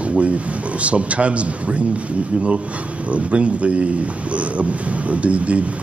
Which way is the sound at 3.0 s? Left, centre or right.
Right.